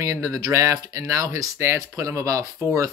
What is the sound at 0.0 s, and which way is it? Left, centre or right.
Speech, right.